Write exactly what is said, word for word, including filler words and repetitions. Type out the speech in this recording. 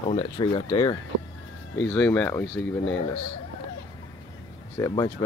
On that tree right there. Let me zoom out when you see the bananas. See a bunch of